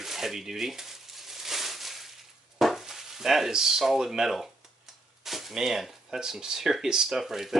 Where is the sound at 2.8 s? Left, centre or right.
Centre.